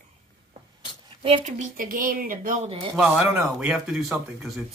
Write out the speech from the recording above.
We have to beat the game to build it. Well, I don't know. We have to do something because it's